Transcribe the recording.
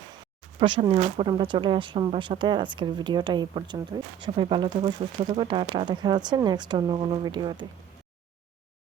প্রসাদ নেওয়ার পর আমরা চলে আসলাম বাসাতে। আর আজকের ভিডিওটা এই পর্যন্তই। সবাই ভালো থেকো, সুস্থ থেকো, টাটা। দেখা হচ্ছে নেক্সট অন্য কোনো ভিডিওতে।